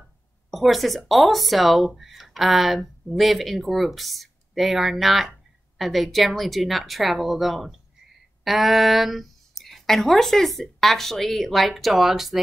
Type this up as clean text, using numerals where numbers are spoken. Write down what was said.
Horses also live in groups. They are not, they generally do not travel alone. And horses actually, like dogs,